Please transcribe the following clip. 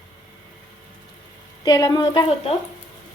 तेलामुळं काय होतं?